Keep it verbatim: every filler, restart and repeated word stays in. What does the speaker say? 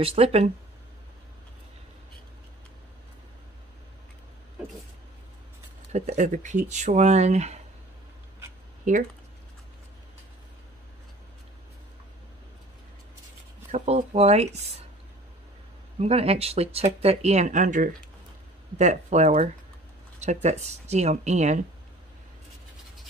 You're slipping. Put the other peach one here. A couple of whites. I'm gonna actually tuck that in under that flower. Tuck that stem in.